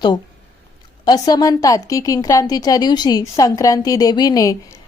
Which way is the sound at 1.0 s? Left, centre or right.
Centre.